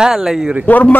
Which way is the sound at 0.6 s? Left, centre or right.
Left.